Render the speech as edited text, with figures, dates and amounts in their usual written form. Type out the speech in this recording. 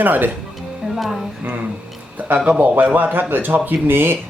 หน่อยดิ บ๊ายบาย ก็บอกไว้ว่าถ้าเกิดชอบคลิปนี้